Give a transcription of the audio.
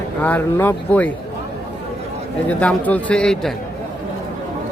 আর 90, এই যে দাম চলছে এইটা।